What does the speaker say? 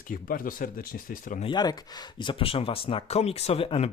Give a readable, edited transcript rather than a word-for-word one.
Wszystkich bardzo serdecznie, z tej strony Jarek i zapraszam Was na komiksowy.